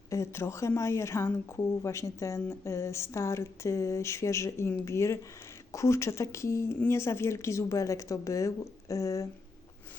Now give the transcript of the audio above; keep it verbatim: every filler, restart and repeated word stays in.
Trochę majeranku, właśnie ten starty, świeży imbir. Kurczę, taki nie za wielki zubelek to był.